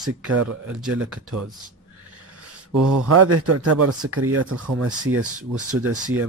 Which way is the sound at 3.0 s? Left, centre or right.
Right.